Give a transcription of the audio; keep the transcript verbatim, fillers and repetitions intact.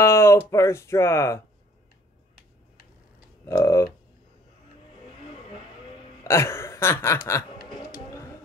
Oh, first try. Uh-oh.